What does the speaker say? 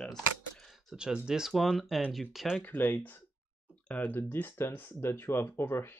Such as this one, and you calculate the distance that you have over.